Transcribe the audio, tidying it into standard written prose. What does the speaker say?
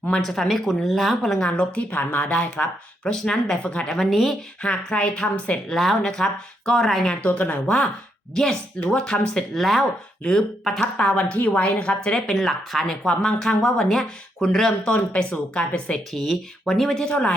มันจะทำให้คุณล้างพลังงานลบที่ผ่านมาได้ครับ เพราะฉะนั้นแบบฝึกหัดในวันนี้หากใครทำเสร็จแล้วนะครับ ก็รายงานตัวกันหน่อยว่า yes หรือว่าทำเสร็จแล้ว หรือประทับตาวันที่ไว้นะครับ จะได้เป็นหลักฐานแห่งความมั่งคั่งว่าวันนี้คุณเริ่มต้นไปสู่การเป็นเศรษฐี วันนี้วันที่เท่าไหร่